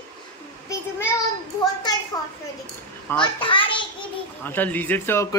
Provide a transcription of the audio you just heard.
बीच में वो बहुत सारी दिखी। हाँ। और धारे की दिखी। हाँ, तो लिजर्ड से और।